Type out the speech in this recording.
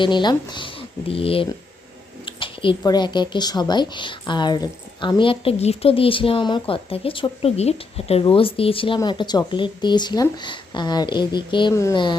নিলাম। দিয়ে এরপরে একে একে সবাই, আর আমি একটা গিফটও দিয়েছিলাম আমার কর্তাকে, ছোট্ট গিফট, একটা রোজ দিয়েছিলাম আর একটা চকলেট দিয়েছিলাম। আর এদিকে।